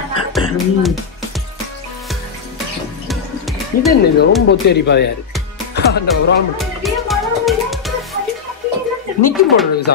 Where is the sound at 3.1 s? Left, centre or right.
Centre.